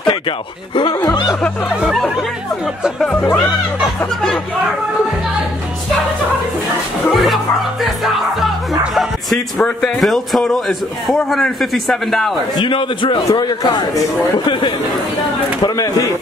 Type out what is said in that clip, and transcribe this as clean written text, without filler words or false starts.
Okay, go. It's Heath's birthday. Bill total is $457. You know the drill. Throw your cards. Put it in. Put them in. Heath.